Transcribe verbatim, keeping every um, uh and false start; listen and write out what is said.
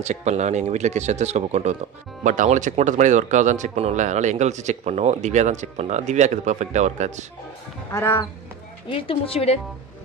Check பண்ணலாம்னு எங்கள் வீட்டில் இருக்க ஸ்டெத்தஸ்கோப்பை கொண்டு வந்தோம். பட் அவங்கள செக் பண்ணுறது மாதிரி இது ஒர்க் ஆகுதான்னு செக் பண்ணோம்ல, அதனால் எங்களை வச்சு செக் பண்ணோம். திவ்யா தான் செக் பண்ணா. திவ்யாக்கு இது பர்ஃபெக்டாக ஒர்க் ஆச்சு. அரா, இழுத்து மூச்சு விடு.